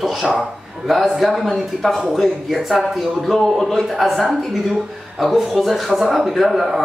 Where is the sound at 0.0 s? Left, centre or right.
Centre.